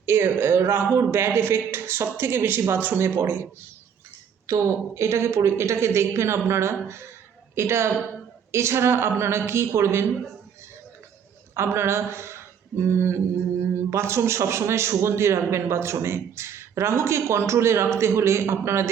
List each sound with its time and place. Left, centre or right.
0.0 s a man's voice: right
11.5 s a man's voice: right